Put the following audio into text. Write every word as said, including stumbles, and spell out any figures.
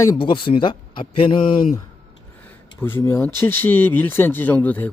무겁습니다. 앞에는 보시면 칠십일 센티미터 정도 되고.